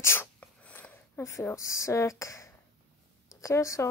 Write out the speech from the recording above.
I feel sick. Guess I'll